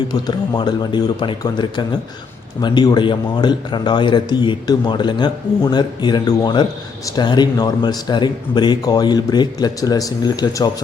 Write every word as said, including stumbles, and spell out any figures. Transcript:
Putra model வண்டி விற்பனைக்கு வந்திருக்குங்க. வண்டியுடைய மாடல் ரெண்டாயிரத்தி எட்டு மாடலுங்க. ஓனர் இரண்டு owner. Steering normal steering, brake oil brake, கிளச்சில் single clutch option.